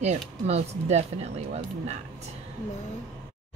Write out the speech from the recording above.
It most definitely was not. No.